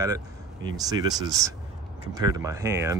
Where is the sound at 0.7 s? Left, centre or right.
Centre.